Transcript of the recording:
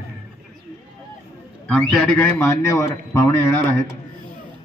आमच्या या ठिकाणी मान्यवर पाहुणे येणार आहेत.